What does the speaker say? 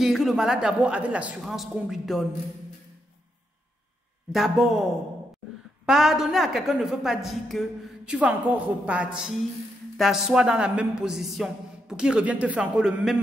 Guérit le malade d'abord avec l'assurance qu'on lui donne. D'abord. Pardonner à quelqu'un ne veut pas dire que tu vas encore repartir, t'asseoir dans la même position pour qu'il revienne te faire encore le même.